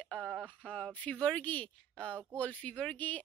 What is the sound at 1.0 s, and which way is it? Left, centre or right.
Speech, left.